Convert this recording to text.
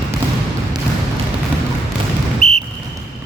(no speech)